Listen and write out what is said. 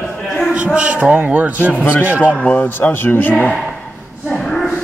Some strong words here. Some very strong words, as usual.